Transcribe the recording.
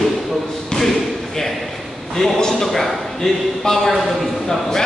Three. Again. Focus on the ground. Power on the knee.